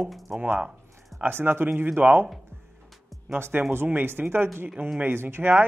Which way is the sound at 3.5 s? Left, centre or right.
Right.